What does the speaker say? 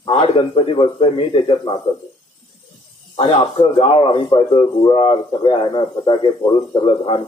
8 गणपती बसतोय, मी त्याच्यात नाचतो आणि अख्खं गाव आम्ही पाहतो, गुळा सगळ्या आहे ना, फटाके फोडून सगळं घाण.